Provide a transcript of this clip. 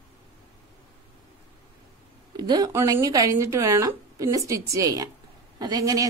ഇത് ഉണങ്ങി കഴിഞ്ഞിട്ട് വേണം പിന്നെ സ്റ്റിച്ച് ചെയ്യാൻ. അതെങ്ങനെയാ?